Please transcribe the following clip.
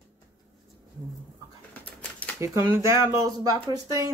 Okay. Here come the downloads about Christina.